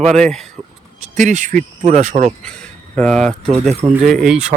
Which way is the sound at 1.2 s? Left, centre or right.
Right.